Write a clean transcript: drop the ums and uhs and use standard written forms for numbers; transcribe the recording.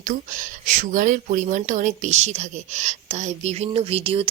সুগারের পরিমাণটা অনেক বেশি থাকে। তাই বিভিন্ন ভিডিওতে।